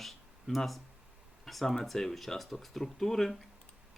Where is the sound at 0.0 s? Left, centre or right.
Centre.